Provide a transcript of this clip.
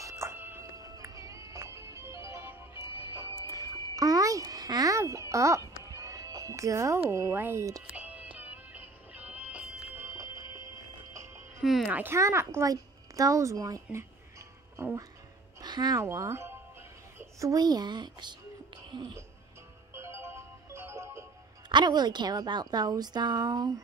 I have upgraded. I can't upgrade those right now. Oh, power. 3x. Okay. I don't really care about those though.